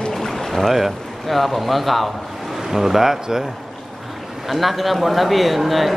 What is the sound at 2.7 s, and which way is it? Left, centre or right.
Speech, centre.